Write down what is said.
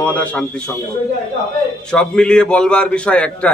শান্তি সংঘ। সব মিলিয়ে বলবার বিষয় একটা।